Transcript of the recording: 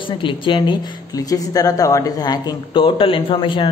Click చేయండి. Click చేసిన తర్వాత what is hacking total information.